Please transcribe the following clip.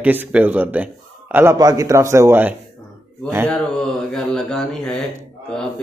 किस पे उज़र दें, अल्लाह पाक की तरफ से हुआ है। वो यार वो अगर लगानी है तो आप।